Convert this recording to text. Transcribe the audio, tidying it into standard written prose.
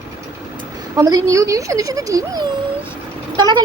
আমাদের new new সুন্দর সুন্দর জিনিস। তোমরা।